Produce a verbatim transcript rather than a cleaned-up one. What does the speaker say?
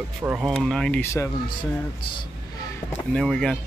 For a whole ninety-seven cents. And then we got